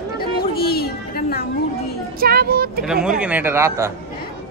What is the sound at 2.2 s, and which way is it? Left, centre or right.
Speech, right.